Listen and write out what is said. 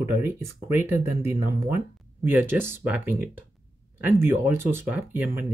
Array is greater than the num1, we are just swapping it. And we also swap m and